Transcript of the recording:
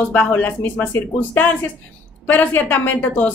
bajo las mismas circunstancias, pero ciertamente todos